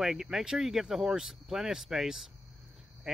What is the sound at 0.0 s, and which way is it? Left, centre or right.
Speech, centre.